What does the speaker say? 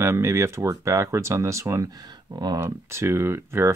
Maybe have to work backwards on this one to verify.